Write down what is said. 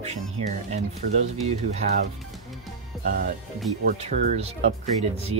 Here, and for those of you who have the Ortur's upgraded Z